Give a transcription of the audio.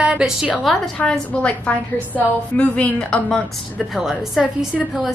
But she a lot of the times will like find herself moving amongst the pillows. So if you see the pillows